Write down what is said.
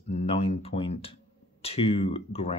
9.2 grams.